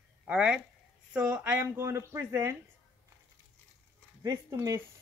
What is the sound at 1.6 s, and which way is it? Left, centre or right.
Speech, right.